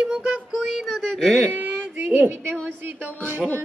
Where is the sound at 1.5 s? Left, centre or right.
Right.